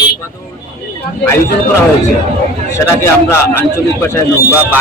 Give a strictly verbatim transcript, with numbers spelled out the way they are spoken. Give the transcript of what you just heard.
নৌকা দৌড় আয়োজন করা হয়েছে, সেটাকে আমরা আঞ্চলিক ভাষায় নৌকা।